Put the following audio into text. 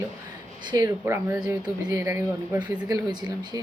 সেই উপর আমরা যেহেতু এর আগে অনেকবার ফিজিক্যাল হয়েছিলাম, সেই।